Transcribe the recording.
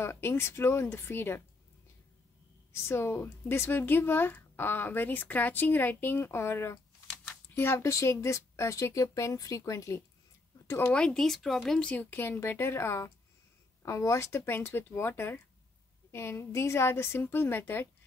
Inks flow in the feeder. So this will give a very scratching writing, or you have to shake your pen frequently. To avoid these problems, you can better wash the pens with water. And these are the simple method.